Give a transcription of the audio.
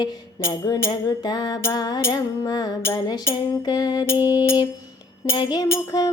ನಗು ನಗುತ್ತಾ ಬಾರಮ್ಮ ಬನಶಂಕರಿ, ನಗೆ ಮುಖ.